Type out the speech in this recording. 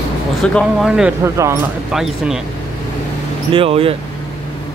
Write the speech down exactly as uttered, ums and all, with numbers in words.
我是刚刚列车长了，一百一十年六月。